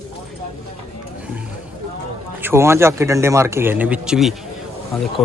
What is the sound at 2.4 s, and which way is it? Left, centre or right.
A man's voice, centre.